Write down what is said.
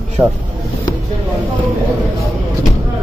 Sure.